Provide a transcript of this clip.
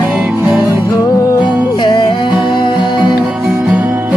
Phoi hun he.